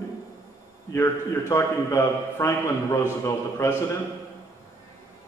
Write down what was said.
You're talking about Franklin Roosevelt, the president?